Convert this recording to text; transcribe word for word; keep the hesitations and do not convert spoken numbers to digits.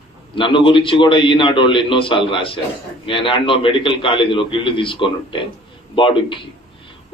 నన్ను గురించి కూడా ఈనాడు వాళ్ళు ఎన్నోసార్లు రాశారు. నేను ఆడనో మెడికల్ కాలేజీలో ఒక ఇల్లు తీసుకొని ఉంటే బాడుక్కి.